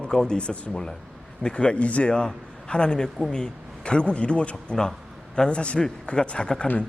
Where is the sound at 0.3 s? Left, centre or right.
Left.